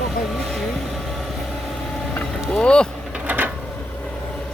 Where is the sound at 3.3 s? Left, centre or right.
Right.